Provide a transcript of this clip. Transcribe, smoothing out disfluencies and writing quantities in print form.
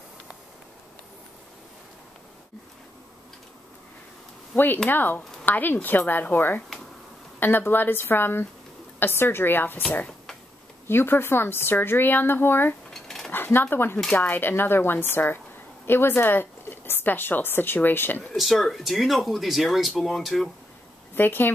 Wait, no. I didn't kill that whore. And the blood is from a surgery officer. You performed surgery on the whore? Not the one who died, another one, sir. It was a special situation. Sir, do you know who these earrings belong to? They came